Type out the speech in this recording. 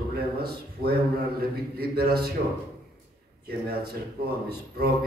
Problemas fue una liberasion ke me aserko a mis propias